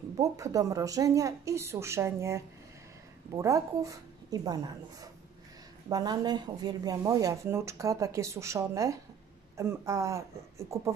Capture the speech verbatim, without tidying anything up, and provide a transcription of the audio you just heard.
Bób do mrożenia i suszenie buraków i bananów. Banany uwielbia moja wnuczka, takie suszone, a kupowałam.